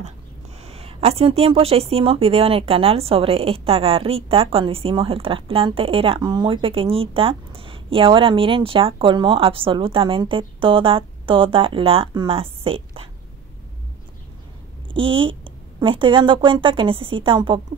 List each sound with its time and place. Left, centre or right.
0.7 s speech: right
15.0 s speech: right